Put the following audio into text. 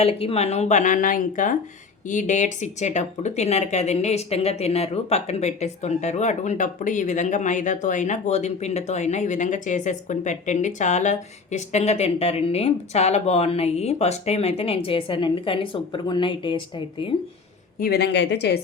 పిల్లలకి మనం బనానా ఇంకా ఈ డేట్స్ ఇచ్చేటప్పుడు తినరు కదండి, ఇష్టంగా తినరు, పక్కన పెట్టేస్తుంటారు. అటువంటప్పుడు ఈ విధంగా మైదాతో అయినా గోధుమ పిండితో అయినా ఈ విధంగా చేసేసుకొని పెట్టండి, చాలా ఇష్టంగా తింటారండి. చాలా బాగున్నాయి. ఫస్ట్ టైం అయితే నేను చేశానండి, కానీ సూపర్గా ఉన్నాయి టేస్ట్ అయితే. ఈ విధంగా అయితే చేశాను.